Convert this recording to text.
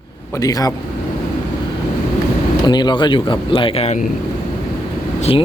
สวัสดีครับ วันนี้เราก็อยู่กับรายการ ขิง